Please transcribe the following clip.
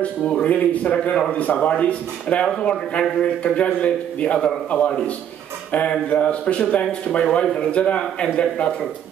Who really selected all these awardees. And I also want to congratulate the other awardees. And special thanks to my wife Rajana and Dr.